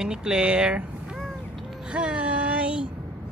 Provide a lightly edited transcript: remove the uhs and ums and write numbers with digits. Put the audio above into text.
Ni Claire. Hi!